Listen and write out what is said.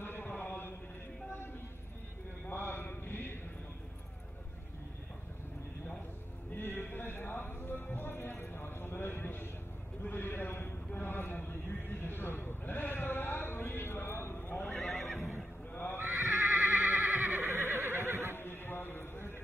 On parlera donc du magnifique mâle gris, qui est parfaitement une évidence, né le 13 mars, première génération de la Friche, doublé les talons, génération début, fils de Sherlock. La mère est Paola, oui, le Havre, étoile.